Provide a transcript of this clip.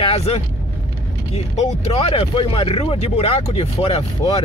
Casa que outrora foi uma rua de buraco de fora a fora.